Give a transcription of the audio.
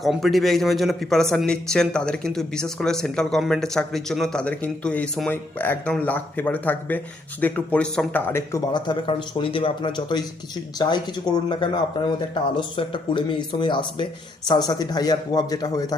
Competitive এক্সামের জন্য preparation নিচ্ছেন, তাদের কিন্তু বিশেষ করে সেন্ট্রাল গভর্নমেন্টের চাকরির জন্য তাদের কিন্তু এই সময় একদম লাক ফেভারে থাকবে। শুধু একটু পরিশ্রমটা আরেকটু বাড়াতে হবে, কারণ শনিদেব আপনার যতই কিছু যাই কিছু করুন না কেন আপনার মধ্যে একটা আলস্য, একটা কুড়েমি এই সময় আসবে, সাড়ে ঢাইয়ার প্রভাব যেটা হয়ে থাকে।